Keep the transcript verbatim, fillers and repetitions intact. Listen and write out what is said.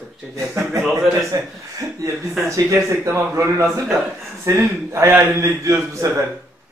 Çekersen bir rol verirsin. Ya biz çekersek tamam, rolün hazır da senin hayalinle gidiyoruz bu sefer.